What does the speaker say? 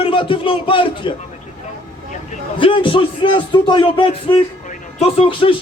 Konserwatywną partię. Większość z nas tutaj obecnych to są chrześcijanie.